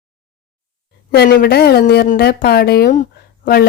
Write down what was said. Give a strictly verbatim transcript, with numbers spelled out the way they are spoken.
ഞാനിവിടെ ഇളനീറിന്റെ പാടയും വെള്ള.